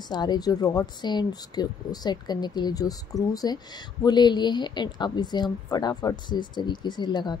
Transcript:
सारे जो रॉड्स हैं एंड उसके सेट करने के लिए जो स्क्रूज हैं वो ले लिए हैं। एंड अब इसे हम फटाफट से इस तरीके से लगा।